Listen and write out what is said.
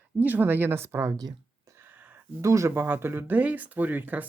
ніж вона є насправді. Дуже багато людей створюють красиві.